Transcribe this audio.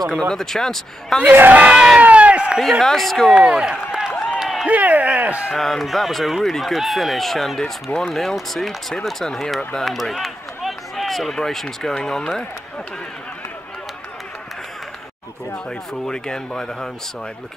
Got another chance, and this time he has scored. Yes! And that was a really good finish, and it's 1-0 to Tiverton here at Banbury. Celebrations going on there. Ball played forward again by the home side.